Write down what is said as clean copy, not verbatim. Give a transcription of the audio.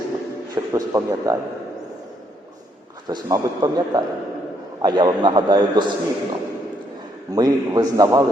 Чи хтось пам'ятає? Хтось, мабуть, пам'ятає. А я вам нагадаю дослівно. Ми визнавали.